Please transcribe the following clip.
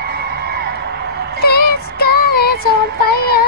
This girl is on fire.